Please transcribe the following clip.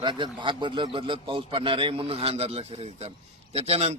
राज्यात भाग बदलत बदलत पाऊस पडणार आहे, म्हणून हा अंदाज लक्षात घ्यायचा. त्याच्यानंतर.